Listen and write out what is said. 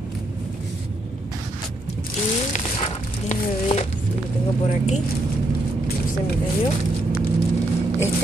Y déjenme ver si lo tengo por aquí. No se me cayó. Este.